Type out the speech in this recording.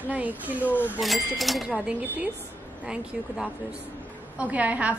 ना 1 kilo boneless chicken भिजवा देंगे please? Thank you, खुदा हाफिज़। Okay, I have